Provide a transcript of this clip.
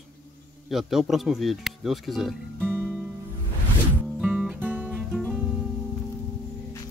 E até o próximo vídeo, se Deus quiser.